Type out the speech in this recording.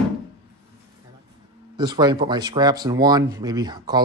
This way I can put my scraps in one, maybe call